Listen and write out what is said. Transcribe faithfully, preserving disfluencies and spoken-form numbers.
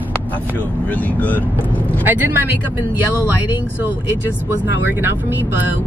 I feel really good. I did my makeup in yellow lighting, so it just was not working out for me, but